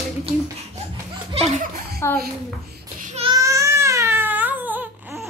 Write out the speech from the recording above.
लगी थी। आ गई मैं।